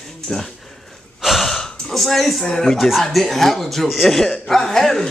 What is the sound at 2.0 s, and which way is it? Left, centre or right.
Speech, centre.